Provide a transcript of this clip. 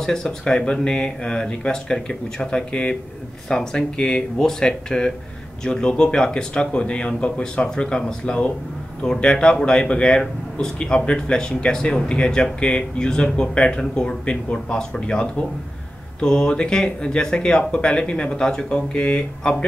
से सब्सक्राइबर ने रिक्वेस्ट करके पूछा था कि सैमसंग के वो सेट जो लोगों पे आके स्टक हो जाए या उनका कोई सॉफ्टवेयर का मसला हो तो डाटा उड़ाए बगैर उसकी अपडेट फ्लैशिंग कैसे होती है जबकि यूज़र को pattern code, pin code, password याद हो। तो देखें, जैसा कि आपको पहले भी मैं बता चुका हूँ कि अपडेट।